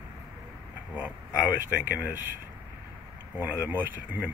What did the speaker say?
Well, I was thinking is one of the most